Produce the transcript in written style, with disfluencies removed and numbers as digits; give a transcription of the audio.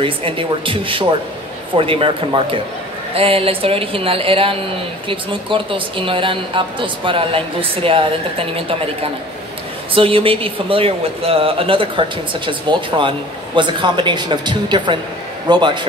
And they were too short for the American market. La historia original eran clips muy cortos y no eran aptos para la industria de entretenimiento americana. So you may be familiar with another cartoon such as Voltron was a combination of two different robot shows.